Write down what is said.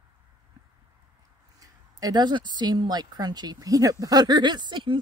It doesn't seem like crunchy peanut butter. It seems